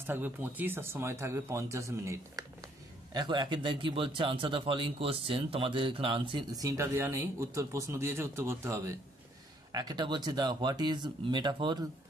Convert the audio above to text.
থাকবে 25 আর সময় থাকবে 50 মিনিট। এখন একের দাগ কি বলছে? Answer the following question. তোমাদের এখানে আনসিনটা দেওয়া নেই, উত্তর প্রশ্ন দিয়েছে, উত্তর করতে হবে। একটা বলছে, what is metaphor?